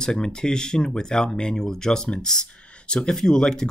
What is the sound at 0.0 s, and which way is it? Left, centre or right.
Speech, centre.